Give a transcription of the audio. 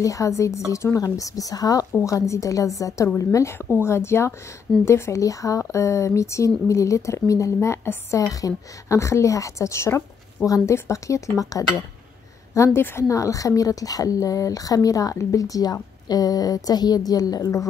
عليها زيت الزيتون، غنبسبسها وغنزيد عليها الزعتر والملح، وغاديه نضيف عليها 200 مليلتر من الماء الساخن. غنخليها حتى تشرب وغنضيف بقية المقادير. غنضيف هنا الخميره البلدية حتى هي ديال.